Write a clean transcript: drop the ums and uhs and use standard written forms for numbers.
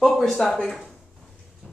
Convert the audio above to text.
Oh, we're stopping.